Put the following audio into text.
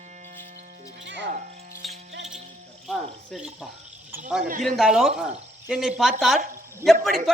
சரிப்பா. இருந்தாலும் என்னை பார்த்தால் எப்படி?